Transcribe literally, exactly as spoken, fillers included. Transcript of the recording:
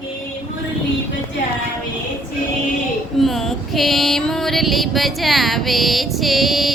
મુરલી બજાવે છે. મુખે મુરલી બજાવે છે.